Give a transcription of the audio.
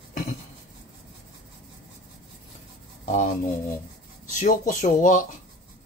塩コショウは、